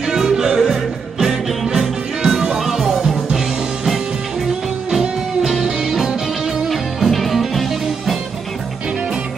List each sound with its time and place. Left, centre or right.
0.1 s music: centre
5.4 s music: centre